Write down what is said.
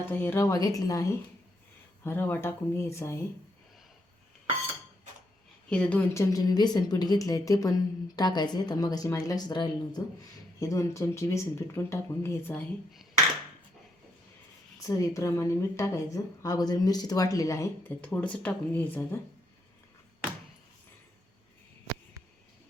आता हे रवा घेतलेला आहे, हा रवा टाकून घ्यायचा आहे. हे जे 2 चमचे मी बेसन पीठ घेतलं आहे ते पण टाकायचं आहे. तर मगाशी माझ्या लक्षात राहिलं नव्हतं. हे 2 चमचे बेसन पीठ पण टाकून घ्यायचं आहे. चवीप्रमाणे मीठ टाकायचं. अगोदर मिरचीत वाटलेलं आहे ते थोडंसं टाकून घ्यायचं आता.